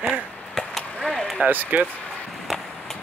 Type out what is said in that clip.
Ja, dat is kut.